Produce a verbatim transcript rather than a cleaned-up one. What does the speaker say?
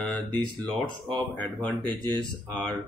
These lots of advantages are.